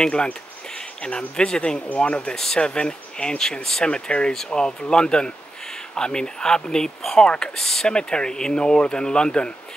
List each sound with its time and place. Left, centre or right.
0.0 s speech: centre